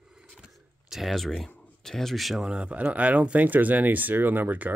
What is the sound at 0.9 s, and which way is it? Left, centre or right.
Speech, centre.